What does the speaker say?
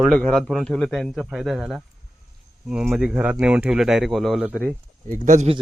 घरात भरून ठेवलं, त्यांचा फायदा झाला. म्हणजे घरात नेऊन ठेवलं डायरेक्ट ओलं ओलं तरी एकदाच भिजलं.